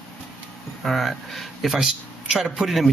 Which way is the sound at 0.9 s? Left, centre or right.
Centre.